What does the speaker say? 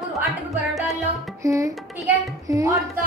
आटे पर बर्फ डाल लो। ठीक है। और।